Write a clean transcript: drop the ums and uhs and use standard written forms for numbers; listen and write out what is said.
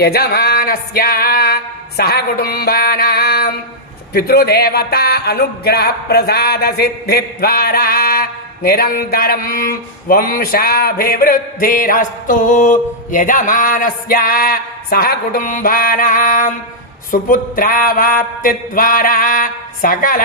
యజమానస్య సహ కుటుంబానాం పితృదేవతా అనుగ్రహ ప్రసాద సిద్ధి ద్వారా నిరంతరం వంశాభివృద్ధిరస్తు. యజమానస్య సహ కుటుంబానాం సుపుత్రావాప్తి ద్వారా సకల.